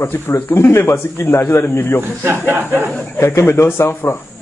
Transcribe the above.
Tu pleures. Mais voici qui nageait dans les millions. Quelqu'un me donne 100 francs.